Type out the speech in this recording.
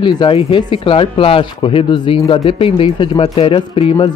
E reciclar plástico, reduzindo a dependência de matérias-primas.